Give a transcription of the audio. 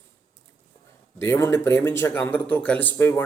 దేవుణ్ణి ప్రేమించక అందరితో కలిసిపోయి.